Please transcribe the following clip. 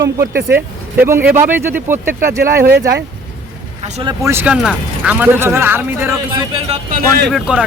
করতেছে এবং এভাবেই যদি প্রত্যেকটা জেলায় হয়ে যায়। আসলে পরিষ্কার না, আমাদের দরকার আর্মিদেরও কিছু কন্ট্রিবিউট করা।